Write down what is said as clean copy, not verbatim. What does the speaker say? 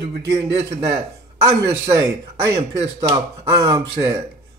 Between this and that. I'm just saying, I am pissed off. I'm upset.